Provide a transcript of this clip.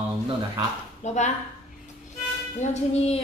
弄点啥？老板，我想请你。